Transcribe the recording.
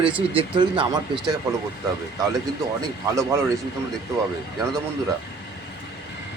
Recipe দেখতে হলে কিন্তু আমার পেজটাকে ফলো করতে হবে, তাহলে কিন্তু অনেক ভালো ভালো রেসিপি তোমরা দেখতে পাবে, জানো তো বন্ধুরা।